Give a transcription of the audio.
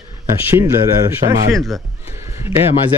É Schindler era chamado. É Schindler. É, mas